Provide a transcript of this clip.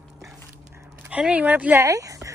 Henry, you want to play?